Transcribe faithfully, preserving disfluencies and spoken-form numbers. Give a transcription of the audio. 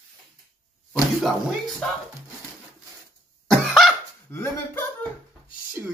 Oh, you got Wingstop? Lemon pepper? Shoot.